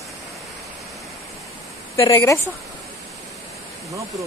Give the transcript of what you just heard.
¿De regreso? No, pero.